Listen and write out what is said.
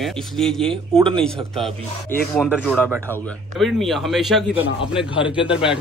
हैं, इसलिए ये उड़ नहीं सकता अभी। एक वो अंदर जोड़ा बैठा हुआ है। रैबिट मियाँ हमेशा की तरह अपने घर के अंदर बैठ।